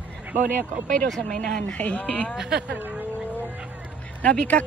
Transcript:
Baw niya kaupay daw sa may nanay. Nabi ka.